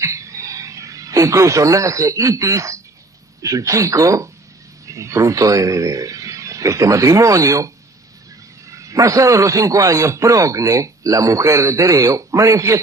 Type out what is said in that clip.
Incluso nace Itis, su chico, fruto de este matrimonio. Pasados los 5 años, Procne, la mujer de Tereo, manifiesta